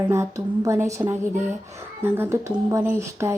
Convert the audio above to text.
ತುಂಬಾನೇ ಚೆನ್ನಾಗಿದೆ. ನಂಗಂತೂ ತುಂಬಾನೇ ಇಷ್ಟ.